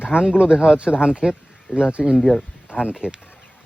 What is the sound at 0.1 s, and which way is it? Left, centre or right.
Speech, left.